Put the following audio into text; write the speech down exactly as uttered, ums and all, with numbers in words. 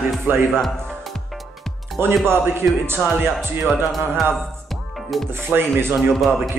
Flavour. On your barbecue, entirely up to you. I don't know how the flame is on your barbecue.